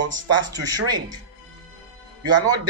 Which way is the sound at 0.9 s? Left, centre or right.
Right.